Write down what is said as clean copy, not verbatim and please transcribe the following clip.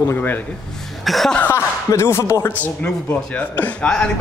Gaan werken. Met hoverboards. Op een hoverboard, ja. Ja, en ik